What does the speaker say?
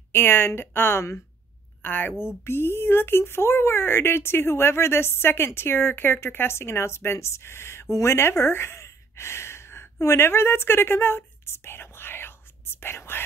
And I will be looking forward to whoever the second tier character casting announcements whenever that's going to come out. It's been a while. It's been a while.